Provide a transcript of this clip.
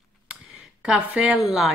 Café.